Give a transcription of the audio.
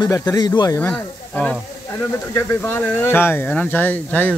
มีแบตเตอรี่ด้วยใช่ไหม อันนั้นไม่ต้องใช้ไฟฟ้าเลย ใช่ อันนั้นใช้